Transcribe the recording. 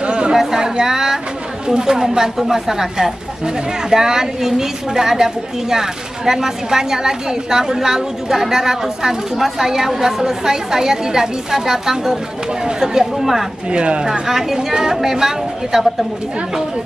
Tugas saya untuk membantu masyarakat. Dan ini sudah ada buktinya. Dan masih banyak lagi. Tahun lalu juga ada ratusan. Cuma saya udah selesai, saya tidak bisa datang ke setiap rumah. Nah, akhirnya memang kita bertemu di sini.